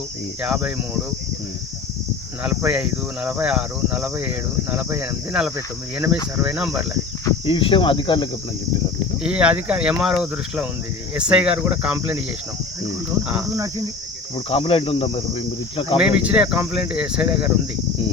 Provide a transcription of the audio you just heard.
53, 45, 46, 47, 48, 49, 8 survey నంబర్లు అవి. ఈ విషయం అధికారులకు ఎప్పుడైనా చెప్పారు మీరు? ఈ అధికారి ఎంఆర్ఓ దృష్టిలో ఉంది ఇది. ఎస్ఐ గారు కూడా కంప్లైంట్ చేసినాం. ఇప్పుడు కంప్లైంట్ ఉందా మరి? మీరు ఇచ్చిన మేము ఇచ్చిన కంప్లైంట్ ఎస్ఐ దగ్గర ఉంది.